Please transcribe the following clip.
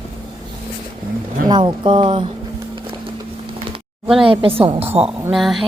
เราก็เลยไปส่งของนะให้